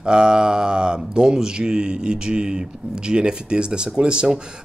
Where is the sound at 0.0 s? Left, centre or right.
Right.